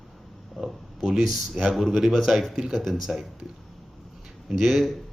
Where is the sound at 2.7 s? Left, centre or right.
Centre.